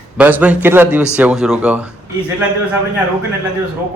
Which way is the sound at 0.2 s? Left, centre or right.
Centre.